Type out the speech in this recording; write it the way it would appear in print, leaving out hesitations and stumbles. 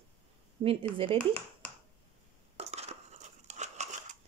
من الزبادي.